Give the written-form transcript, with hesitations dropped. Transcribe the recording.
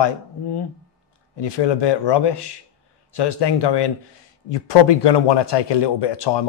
Like, and you feel a bit rubbish. So it's then going, you're probably going to want to take a little bit of time.